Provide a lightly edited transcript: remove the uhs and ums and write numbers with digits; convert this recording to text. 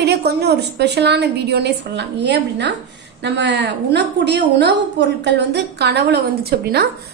Video கொஞ்சம் ஒரு ஸ்பெஷலான வீடியோனே சொல்லலாம். ஏன் அப்படின்னா நம்ம உணக்கூடிய உணவுப் பொருட்கள் வந்து கனவுல வந்துச்சு அப்படின்னா